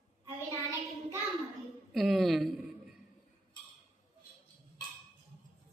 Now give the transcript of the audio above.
అవి నాన్నకి ఇంకా అమ్మకి.